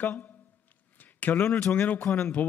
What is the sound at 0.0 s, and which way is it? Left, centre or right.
Speech, left.